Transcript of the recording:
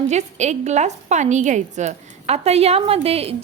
म्हणजेच एक ग्लास पाणी घ्यायचं. आता यामध्ये